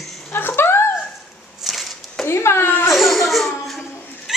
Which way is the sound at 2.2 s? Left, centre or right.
Left.